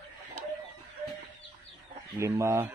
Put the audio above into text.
Lima.